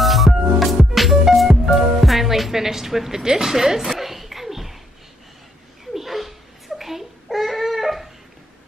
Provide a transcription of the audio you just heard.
Finally finished with the dishes. Come here. Come here. It's okay.